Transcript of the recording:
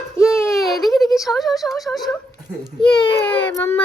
ইয়ে দেখি দেখি, সও সও সও সও সও। ইয়ে মাম্মা।